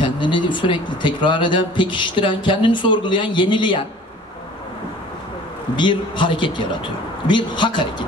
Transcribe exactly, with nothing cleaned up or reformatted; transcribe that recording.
Kendini sürekli tekrar eden, pekiştiren, kendini sorgulayan, yenileyen bir hareket yaratıyor. Bir hak hareketi.